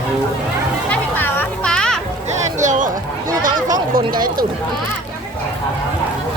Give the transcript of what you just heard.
ใช่พี่ปาวะพี่ปา อันเดียวเหรออยู่ทั้งสองคนกับไอ้ตุ่น